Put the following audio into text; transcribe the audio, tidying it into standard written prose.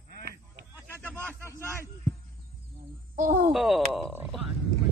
Outside the box, outside. Oh.